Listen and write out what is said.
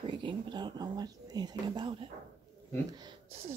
Intriguing, but I don't know anything about it. Hmm? This is